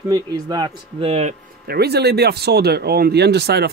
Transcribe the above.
Is that there is a little bit of solder on the underside of